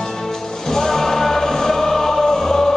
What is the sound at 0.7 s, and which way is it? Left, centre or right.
Music, centre.